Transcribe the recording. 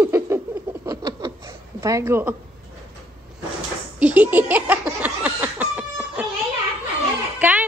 ભાગો. કાંઈ.